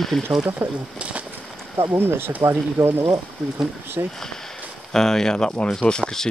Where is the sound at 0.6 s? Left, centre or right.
Right.